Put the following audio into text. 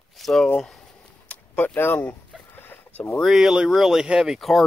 So put down some really, really heavy cardboard.